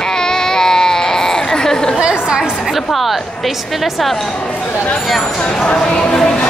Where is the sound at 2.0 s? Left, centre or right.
Right.